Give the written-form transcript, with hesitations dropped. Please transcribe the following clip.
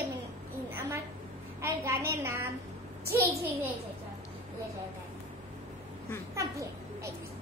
আমার আর গানের নাম।